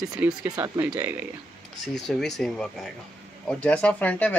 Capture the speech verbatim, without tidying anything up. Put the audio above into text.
Sleeves के साथ मिल जाएगा ये। स्लीव्स पे भी सेम वर्क आएगा और जैसा फ्रंट है।